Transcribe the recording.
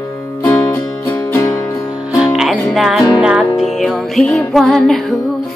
And I'm not the only one who